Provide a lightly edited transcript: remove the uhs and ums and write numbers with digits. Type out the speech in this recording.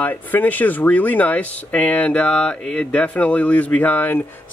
It finishes really nice, and it definitely leaves behind